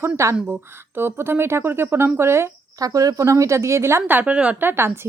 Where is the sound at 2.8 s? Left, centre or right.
Right.